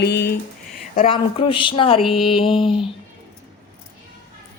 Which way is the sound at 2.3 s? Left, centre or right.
Left.